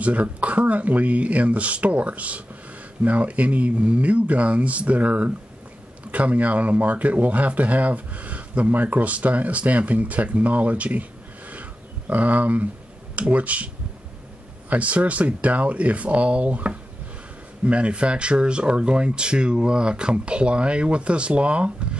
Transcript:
That are currently in the stores. Now, any new guns that are coming out on the market will have to have the microstamping technology, which I seriously doubt if all manufacturers are going to comply with this law.